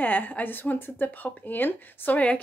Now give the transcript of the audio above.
Yeah, I just wanted to pop in. Sorry I